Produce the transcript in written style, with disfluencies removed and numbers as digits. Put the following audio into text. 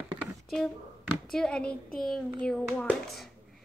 Do anything you want.